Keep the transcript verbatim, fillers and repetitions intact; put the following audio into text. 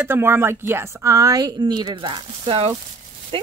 The more I'm like, yes, I needed that. So